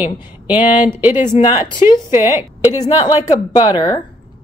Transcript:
And it is not too thick. It is not like a butter.